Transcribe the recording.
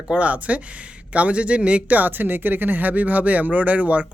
করা আছে। কামিজের যে নেকটা আছে, নেকের এখানে হ্যাভিভাবে এমব্রয়ডারি ওয়ার্ক।